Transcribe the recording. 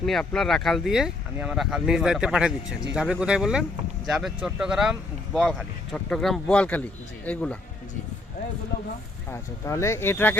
আপনি আপনার রাখাল দিয়ে আমি আমার রাখাল নিজ দায়িত্বে পাঠিয়ে দিচ্ছেন। যাবে কোথায় বললেন? যাবে চট্টগ্রাম বোয়ালখালী। চট্টগ্রাম বোয়ালখালী। জি। এইগুলা? জি। আচ্ছা, তাহলে এই ট্রাকে।